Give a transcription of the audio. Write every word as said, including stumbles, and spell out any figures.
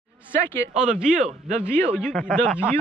Second, oh, the view, the view, you, the view.